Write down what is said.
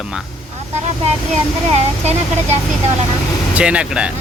ಅಮ್ಮ? ಆ ಥರ ಬ್ಯಾಟ್ರಿ ಅಂದರೆ ಚೈನಾ ಕಡೆ ಜಾಸ್ತಿ ಇದಾವಲ್ಲಣ್ಣ. ಚೈನಾ ಕಡೆ.